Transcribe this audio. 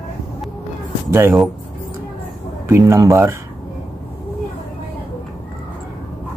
যাই হোক, pin number.